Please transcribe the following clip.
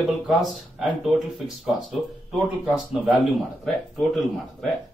Cost and total fixed cost. Total cost ನ value ಮಾಡಿದ್ರೆ, total ಮಾಡಿದ್ರೆ.